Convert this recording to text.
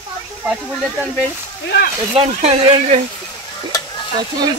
పచ్చి పులుసు తెస్తాను ఫ్రెండ్స్. ఎట్లా ఉంటుంది చూడండి ఫ్రెండ్స్ పచ్చి పులుసు.